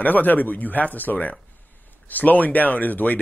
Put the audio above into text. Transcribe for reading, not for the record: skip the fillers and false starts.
That's why I tell people you have to slow down. Slowing down is the way to